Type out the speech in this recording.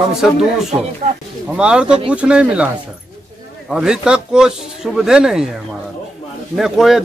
हमसे 200। हमारा तो कुछ नहीं मिला है सर, अभी तक कोई सुविधा नहीं है हमारा, न कोई।